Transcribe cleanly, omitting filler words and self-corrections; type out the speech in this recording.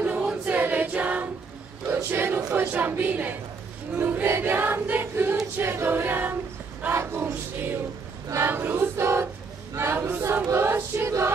Nu înțelegeam tot ce nu făceam bine, nu credeam decât ce doream. Acum știu, n-am vrut tot, n-am vrut să învăț, ci doar.